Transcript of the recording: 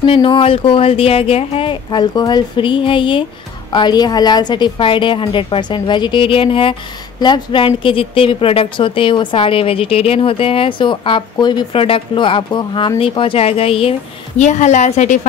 इसमें no alcohol दिया गया है, अल्कोहल फ्री है ये, और ये हलाल सर्टिफाइड है, 100% वेजिटेरियन है। लव्स ब्रांड के जितने भी प्रोडक्ट्स होते हैं वो सारे वेजिटेरियन होते हैं। सो आप कोई भी प्रोडक्ट लो, आपको हार्म नहीं पहुंचाएगा। ये हलाल सर्टिफाइड।